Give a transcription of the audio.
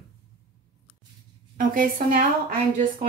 Okay, so now I'm just going